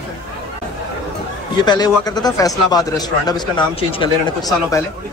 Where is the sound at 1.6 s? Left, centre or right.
Centre.